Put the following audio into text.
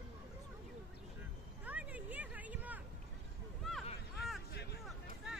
Даня, Ега и Макс. Макс! Макс,